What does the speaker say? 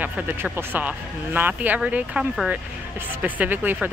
For the triple soft, not the everyday comfort, specifically for the